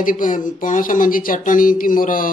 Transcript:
ଯଦି ପଣସ ମଞ୍ଜି ଚଟଣିଟି ମୋର।